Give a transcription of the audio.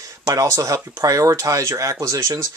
Might also help you prioritize your acquisitions.